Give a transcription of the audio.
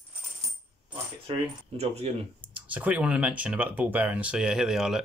Whack it through and job's good. So I quickly wanted to mention about the ball bearings. So yeah, here they are, look.